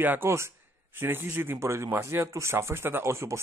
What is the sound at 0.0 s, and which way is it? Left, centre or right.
Speech, right.